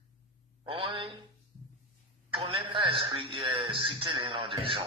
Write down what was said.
Omoni, pour ne pas citer les noms des gens.